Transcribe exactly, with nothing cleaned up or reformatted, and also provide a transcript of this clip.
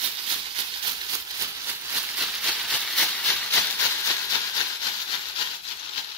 (no speech)